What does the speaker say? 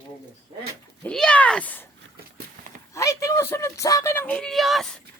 Helios! Ay, tinusunod sa akin ang Helios!